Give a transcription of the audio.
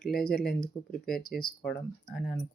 ఫెర్టిలైజర్లు ఎందుకు ప్రిపేర్ చేసుకోవడం అని.